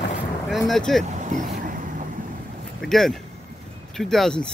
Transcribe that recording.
And that's it. Again, 2000.